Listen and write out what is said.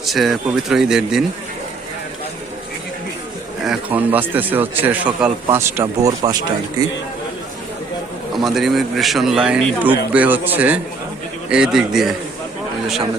হচ্ছে পবিত্র ঈদের দিন। এখন বাজতেছে হচ্ছে সকাল 5টা, ভোর 5টা আর কি। আমাদের ইমিগ্রেশন লাইন ঢুকবে হচ্ছে এই দিক দিয়ে, ওই যে সামনে।